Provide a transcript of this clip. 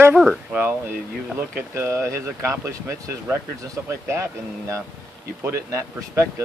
Ever. Well, you look at his accomplishments, his records and stuff like that, and you put it in that perspective.